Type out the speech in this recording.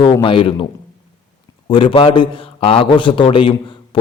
വുമായിരുന്നു. ഒരുപാട് ആഘോഷത്തോടെയും.